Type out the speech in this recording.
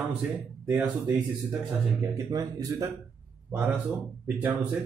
से 1323 ईस्वी तक शासन किया। कितने ईस्वी तक? 1295 से।